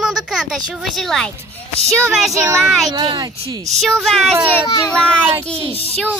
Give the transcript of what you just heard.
Mundo canta chuva de like. Chuva de like. Chuva de like. Chuva.